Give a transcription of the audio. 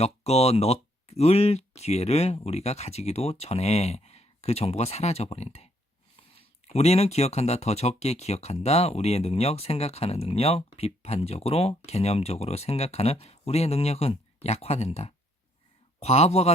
엮어 넣을 기회를 우리가 가지기도 전에 그 정보가 사라져 버린대. 우리는 기억한다. 더 적게 기억한다. 우리의 능력, 생각하는 능력, 비판적으로, 개념적으로 생각하는 우리의 능력은 약화된다. 과부하가.